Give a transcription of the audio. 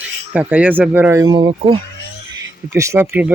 Так, а я забираю молоко і пішла прибирати.